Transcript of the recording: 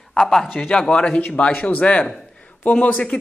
A partir de agora a gente baixa o zero. Formou-se aqui